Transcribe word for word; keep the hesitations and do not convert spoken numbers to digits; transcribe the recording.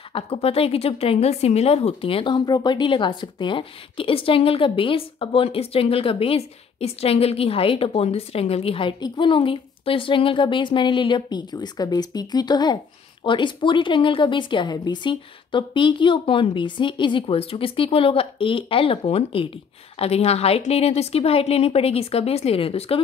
आपको पता है कि जब ट्रायंगल सिमिलर होती हैं तो हम प्रॉपर्टी लगा सकते हैं कि इस ट्रायंगल का बेस अपॉन इस ट्रायंगल का बेस, इस ट्रायंगल की height upon this triangle की हाइट इक्वल होंगी। तो इस ट्रायंगल का बेस मैंने ले लिया पी क्यू, इसका base P Q तो है, और इस पूरी ट्रायंगल का बेस क्या है, बी सी। तो P Q upon B C is equals to किसके इक्वल होगा, A L upon A D. अगर यहाँ हाइट ले रहे हैं तो इसकी भी हाइट लेनी पड़ेगी, इसका बेस ले रहे हैं तो इसका भी।